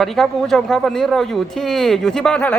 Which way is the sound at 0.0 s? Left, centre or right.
Centre.